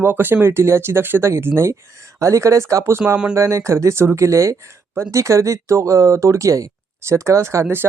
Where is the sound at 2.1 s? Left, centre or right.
Right.